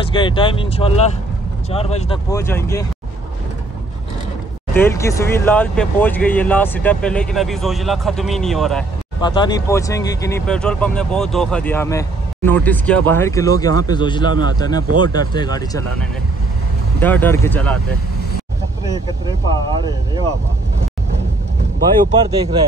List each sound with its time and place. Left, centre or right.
0.0 s speech: centre
2.3 s speech: centre
4.7 s speech: centre
9.2 s speech: centre
19.5 s speech: centre